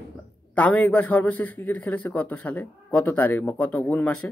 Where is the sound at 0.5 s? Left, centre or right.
Centre.